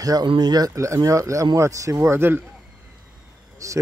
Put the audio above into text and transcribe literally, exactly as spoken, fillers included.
احياء الأموات السي بوعدل.